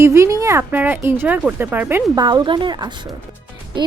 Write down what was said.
ইভিনিংয়ে আপনারা এনজয় করতে পারবেন বাউল গানের আসর।